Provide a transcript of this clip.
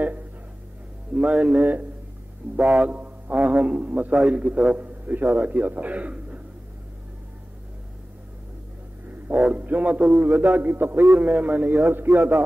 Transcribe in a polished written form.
मैंने बाद अहम मसाइल की तरफ इशारा किया था और जुमातुल विदा की तकरीर में मैंने यह अर्ज़ किया था।